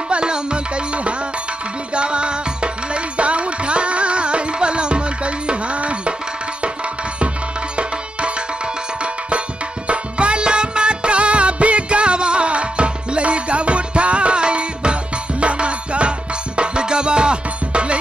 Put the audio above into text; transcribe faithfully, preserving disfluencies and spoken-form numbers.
बलम कई हाँ बिगवा लैगा उठाई बलम कई हाँ। बलम का बिगवा लैगा उठाई बलम का बिगवा।